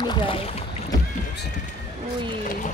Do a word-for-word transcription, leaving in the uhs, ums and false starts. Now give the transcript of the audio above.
Guys. Uy.